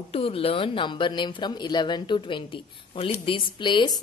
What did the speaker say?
To learn number name from 11 to 20. Only this place.